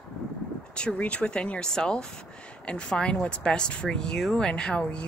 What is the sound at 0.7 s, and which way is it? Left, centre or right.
Speech, centre.